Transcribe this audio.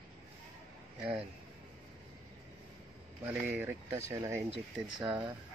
Yan. Bali, rekta siya na injected sa